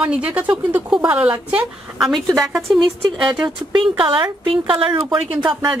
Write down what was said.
আমার নিজের কাছেও কিন্তু খুব ভালো লাগছে। আমি একটু দেখাচ্ছি মিষ্টি, এটা হচ্ছে pink colour. Pink কালারের উপরে কিন্তু আপনারা।